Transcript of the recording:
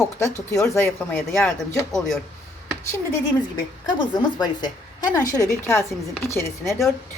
Tok da tutuyor, zayıflamaya da yardımcı oluyor. Şimdi dediğimiz gibi kabızlığımız var ise hemen şöyle bir kasemizin içerisine 4